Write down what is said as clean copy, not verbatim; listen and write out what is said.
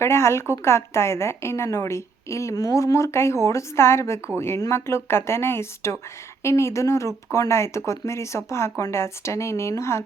ಕಡೆ ಅಲ್ಲಿ ಕುಕ್ ಆಗ್ತಾ ಇದೆ. ಇನ್ನು ನೋಡಿ, ಇಲ್ಲಿ ಮೂರು ಮೂರು ಕೈ ಓಡಿಸ್ತಾ ಇರಬೇಕು, ಹೆಣ್ಮಕ್ಳು ಕತೆನೇ ಇಷ್ಟು. ಇನ್ನು ಇದನ್ನು ರುಬ್ಕೊಂಡಾಯಿತು, ಕೊತ್ತಂಬರಿ ಸೊಪ್ಪು ಹಾಕ್ಕೊಂಡೆ ಅಷ್ಟೇ, ಇನ್ನೇನು.